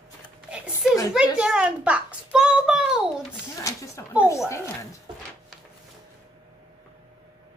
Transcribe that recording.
It says right there on the box, full molds. Yeah, I just don't understand.